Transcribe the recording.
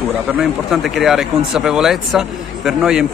Per noi è importante creare consapevolezza, per noi è